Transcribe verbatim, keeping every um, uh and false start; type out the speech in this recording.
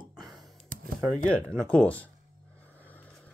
It's very good. And of course,